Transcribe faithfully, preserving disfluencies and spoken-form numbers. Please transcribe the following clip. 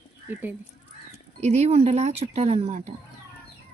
ఇటేది ఇది ఉండలా చుట్టాలన్నమాట.